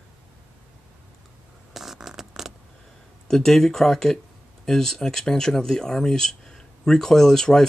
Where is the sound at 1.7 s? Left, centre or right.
Centre.